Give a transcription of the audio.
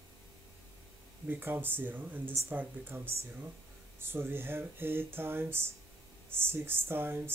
becomes 0 and this part becomes 0. So we have A times 6 times.